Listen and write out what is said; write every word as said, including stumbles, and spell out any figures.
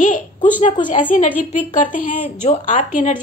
ये कुछ ना कुछ ऐसी एनर्जी पिक करते हैं जो आपकी एनर्जी।